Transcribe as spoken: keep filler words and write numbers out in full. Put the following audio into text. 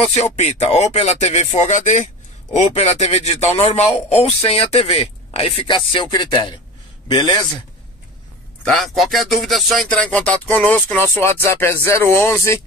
Você opta ou pela T V Full H D, ou pela T V digital normal, ou sem a T V. Aí fica a seu critério. Beleza? Tá? Qualquer dúvida é só entrar em contato conosco. Nosso WhatsApp é zero onze.